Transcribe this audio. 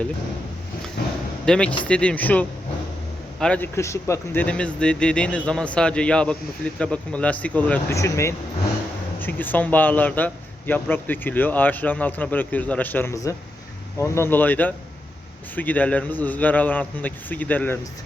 Demek istediğim şu. Aracı kışlık bakım dediğiniz zaman sadece yağ bakımı, filtre bakımı, lastik olarak düşünmeyin. Çünkü sonbaharlarda yaprak dökülüyor. Ağaçların altına bırakıyoruz araçlarımızı. Ondan dolayı da su giderlerimiz, ızgaraların altındaki su giderlerimiz.